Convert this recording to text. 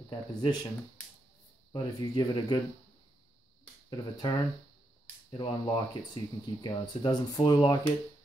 at that position. But if you give it a good bit of a turn, it'll unlock it so you can keep going. So it doesn't fully lock it.